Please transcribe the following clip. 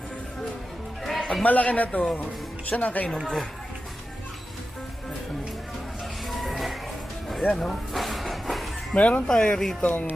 Pag malaki na to, siya nang kainom ko. Ayan, no? Meron tayo ritong